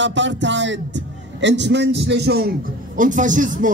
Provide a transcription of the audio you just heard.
Apartheid, Entmenschlichung und Faschismus.